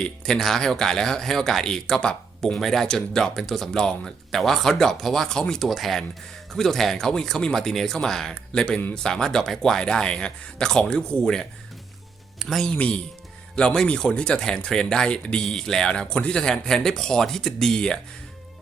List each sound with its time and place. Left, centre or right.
0.0 s speech: centre
5.6 s speech: centre
12.4 s speech: centre
12.7 s speech: left
13.6 s speech: centre